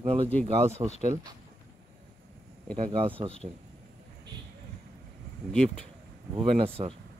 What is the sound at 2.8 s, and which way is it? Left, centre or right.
Speech, right.